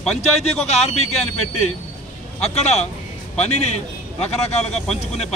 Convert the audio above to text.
పంచాయతీకి ఒక ఆర్బీకే అని పెట్టి అక్కడ పనిని రకరకాలుగా పంచుకునే.